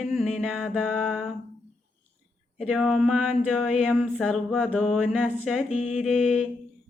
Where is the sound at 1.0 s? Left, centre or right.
Centre.